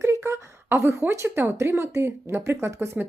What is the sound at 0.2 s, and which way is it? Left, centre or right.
A woman's voice, right.